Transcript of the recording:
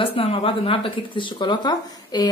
خلصنا مع بعض النهارده كيكة الشوكولاتة.